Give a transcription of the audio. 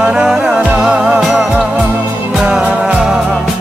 Na na na na.